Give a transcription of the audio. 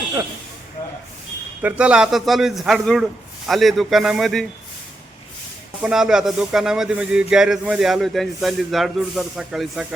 तर चला, आता चालू आहे झाडझूड. आले दुकानामध्ये आपण आलोय आता दुकानामध्ये, म्हणजे गॅरेजमध्ये आलोय. त्यांची चालली झाडझूड तर सकाळी सकाळी.